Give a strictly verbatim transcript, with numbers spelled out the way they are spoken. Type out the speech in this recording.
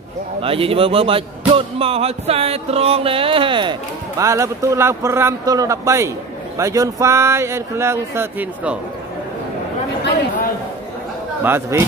បាទយើងមើលមើលបាទជន់មកឲ្យខ្សែត្រង់ណែបាទឥឡូវបន្ទុកឡើងប្រាំទល់នឹងដប់បីបាទយន្ត five and ក្លឹងthirteen score បាទសវី។